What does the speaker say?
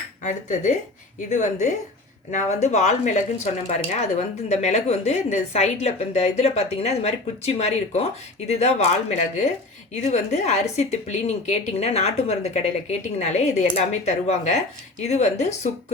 அடுத்தது இது வந்து நான் வந்து வால் மிளகுன்னு சொன்னேன் பாருங்கள். அது வந்து இந்த மிளகு வந்து இந்த சைடில் இந்த இதில் பார்த்தீங்கன்னா இது மாதிரி குச்சி மாதிரி இருக்கும். இதுதான் வால் மிளகு. இது வந்து அரிசி திப்பிலி. நீங்கள் கேட்டிங்கன்னா நாட்டு மருந்து கடையில் கேட்டிங்கனாலே இது எல்லாமே தருவாங்க. இது வந்து சுக்கு.